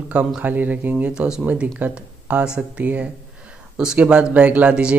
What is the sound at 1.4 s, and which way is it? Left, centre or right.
Speech, right.